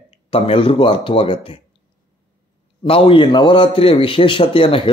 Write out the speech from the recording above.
ತಮ್ಮೆಲ್ರಿಗೂ ಅರ್ಥವಾಗತ್ತೆ. ನಾವು ಈ ನವರಾತ್ರಿಯ ವಿಶೇಷತೆಯನ್ನು.